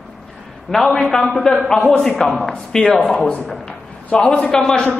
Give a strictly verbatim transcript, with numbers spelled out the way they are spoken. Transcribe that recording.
Now we come to the Ahosi Kamma, sphere of Ahosi Kamma. So Ahosi Kamma should